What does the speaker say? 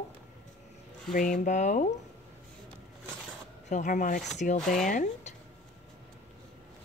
Rainbow, Philharmonic Steel Band.